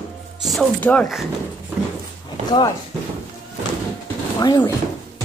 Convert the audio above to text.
So dark. My God. Finally.